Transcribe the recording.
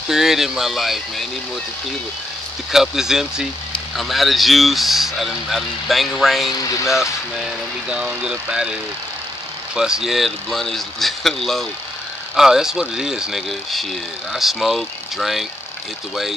Spirit in my life, man. I need more tequila. The cup is empty. I'm out of juice. I done bangaranged enough, man. Let me go and get up out of here. Plus, yeah, the blunt is low. Oh, that's what it is, nigga. Shit. I smoke, drink, hit the weight.